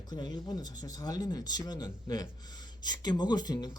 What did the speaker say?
그냥 일본은 사실 사할린을 치면은 네, 쉽게 먹을 수 있는.